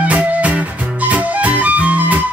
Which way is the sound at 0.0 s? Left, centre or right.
Right.